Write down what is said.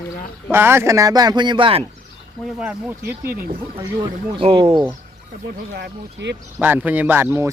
บ้านขนาดบ้านผู้ใหญ่บ้าน หมู่บ้านหมู่10ที่นี่อายุนี่หมู่ โอ้ 10ตำบลโพธิ์สะอาดหมู่10 บ้านผู้ใหญ่บ้านหมู่